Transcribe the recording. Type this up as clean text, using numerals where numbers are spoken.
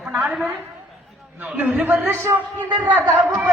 அப்ப 4 பேரு 100 வருஷம் இந்த ராதாவும்.